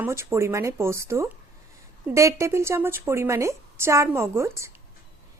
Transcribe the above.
চামচ পরিমাণে পোস্ত, 1.5 টেবিল চামচ পরিমাণে চার মগজ।